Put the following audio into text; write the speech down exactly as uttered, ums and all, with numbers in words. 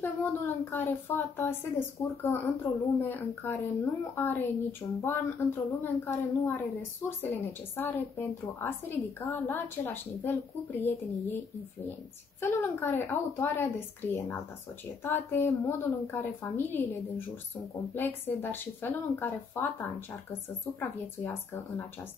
Pe modul în care fata se descurcă într-o lume în care nu are niciun ban, într-o lume în care nu are resursele necesare pentru a se ridica la același nivel cu prietenii ei influenți. Felul în care autoarea descrie în alta societate, modul în care familiile din jur sunt complexe, dar și felul în care fata încearcă să supraviețuiască în această